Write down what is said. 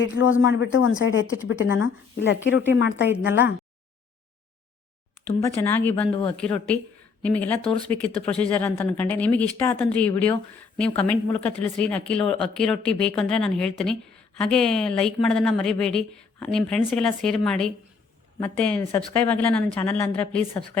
Close ಮಾಡಿಬಿಟ್ಟು ಒಂದು side ಎತ್ತಿಟ್ಬಿಟ್ಟೆ ನಾನು. ಇಲ್ಲಿ ಅಕ್ಕಿ ರೊಟ್ಟಿ ಮಾಡ್ತಾ ಇದ್ನಲ್ಲ, ತುಂಬ ಚೆನ್ನಾಗಿ ಬಂದವು ಅಕ್ಕಿ ರೊಟ್ಟಿ. ನಿಮಗೆಲ್ಲ ತೋರಿಸ್ಬೇಕಿತ್ತು ಪ್ರೊಸೀಜರ್ ಅಂತ ಅನ್ಕೊಂಡೆ. ನಿಮಗೆ ಇಷ್ಟ ಆತಂದ್ರೆ ಈ ವಿಡಿಯೋ ನೀವು ಕಮೆಂಟ್ ಮೂಲಕ ತಿಳಿಸ್ರಿ. ಅಕ್ಕಿ ರೊಟ್ಟಿ ಬೇಕಂದರೆ ನಾನು ಹೇಳ್ತೀನಿ. ಹಾಗೆ ಲೈಕ್ ಮಾಡೋದನ್ನು ಮರಿಬೇಡಿ. ನಿಮ್ಮ ಫ್ರೆಂಡ್ಸಿಗೆಲ್ಲ ಶೇರ್ ಮಾಡಿ. ಮತ್ತು ಸಬ್ಸ್ಕ್ರೈಬ್ ಆಗಿಲ್ಲ ನನ್ನ ಚಾನಲ್ ಅಂದರೆ ಪ್ಲೀಸ್ ಸಬ್ಸ್ಕ್ರೈಬ್.